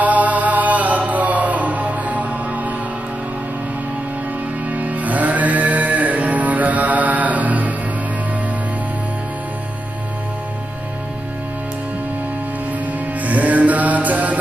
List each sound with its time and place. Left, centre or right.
0.0 s music: right
4.6 s music: right
13.2 s music: right